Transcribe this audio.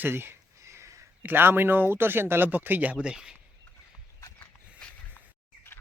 હજી. એટલે આ મહિનો ઉતરશે ને તો લગભગ થઈ જાય બધા.